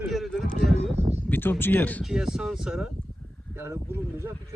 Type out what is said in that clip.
Geri dönüp geliyor. Bir top ciğer. Türkiye Sansar'a yani bulunmayacak bir